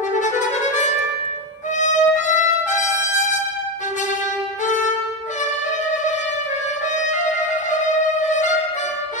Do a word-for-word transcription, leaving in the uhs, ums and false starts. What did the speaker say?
(no speech)